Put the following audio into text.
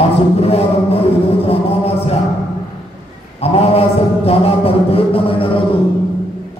ఆ శుక్రవారంలో ఈరోజు అమావాస్య. అమావాస్య చాలా పరిపూర్ణమైన రోజు.